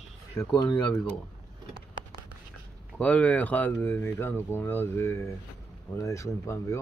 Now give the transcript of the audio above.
שהכל נהיה בדברו. כל אחד מאיתנו פה אומר את זה אולי 20 פעם ביום.